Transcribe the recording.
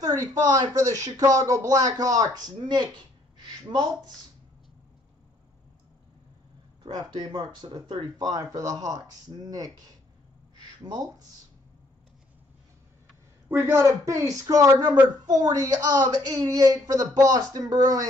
35 for the Chicago Blackhawks, Nick Schmaltz. Draft day marks at a 35 for the Hawks, Nick Schmaltz. We've got a base card numbered 40 of 88 for the Boston Bruins.